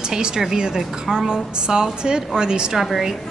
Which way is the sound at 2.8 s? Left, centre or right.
Centre.